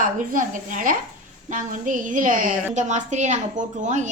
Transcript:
விரதம் இருக்கிறதுனால நாங்கள் வந்து இதில் இந்த மாதத்துலேயே நாங்கள் போட்டுருவோம்.